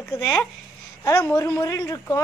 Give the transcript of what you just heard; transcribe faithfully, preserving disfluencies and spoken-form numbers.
இருக்குது. அதெல்லாம் மொறு மொறுன்னு இருக்கும்.